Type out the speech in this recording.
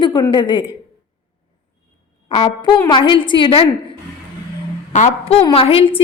கொண்டது. அப்பு மகிழ்ச்சியுடன். அப்பு மகிழ்ச்சி.